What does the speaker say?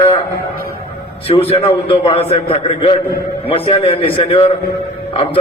शिवसेना उद्धव बाळासाहेब ठाकरे गट मशाल या निशाणीवर आमचा.